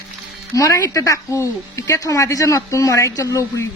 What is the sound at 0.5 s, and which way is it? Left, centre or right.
Speech, left.